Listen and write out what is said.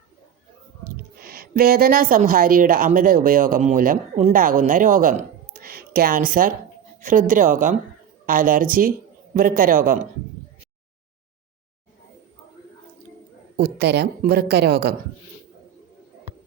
വേദനാസംഹാരിയുടെ അമിത ഉപയോഗം മൂലം ഉണ്ടാകുന്ന രോഗം? ക്യാൻസർ, ഹൃദ്രോഗം, അലർജി, വൃക്കരോഗം. ഉത്തരം വൃക്കരോഗം.